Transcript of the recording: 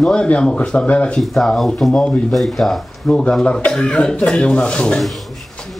Noi abbiamo questa bella città, automobili, bei car, loro hanno l'artrite e una croce.